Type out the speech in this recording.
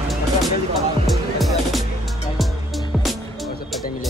और सब पटे मिले।